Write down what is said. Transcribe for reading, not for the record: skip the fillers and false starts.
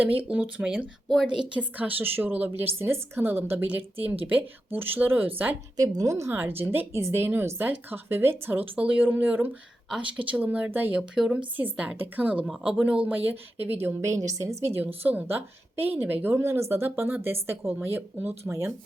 İzlemeyi unutmayın. Bu arada ilk kez karşılaşıyor olabilirsiniz. Kanalımda belirttiğim gibi burçlara özel ve bunun haricinde izleyene özel kahve ve tarot falı yorumluyorum. Aşk açılımları da yapıyorum. Sizler de kanalıma abone olmayı ve videomu beğenirseniz videonun sonunda beğeni ve yorumlarınızla da bana destek olmayı unutmayın.